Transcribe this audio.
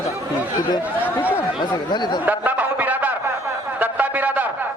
कुठं असं का? झाले तर. दत्ता भाऊ बिरादार, दत्ता बिरादार.